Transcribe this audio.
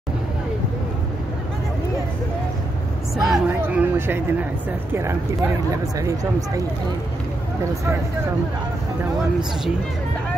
السلام عليكم المشاهدين الأعزاء الكرام، كي دايرين؟ لاباس عليكم؟ صحيحين؟ لاباس عليكم؟ هذا هو المسجد.